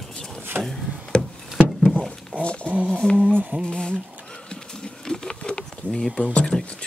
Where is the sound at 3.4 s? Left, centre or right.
Right.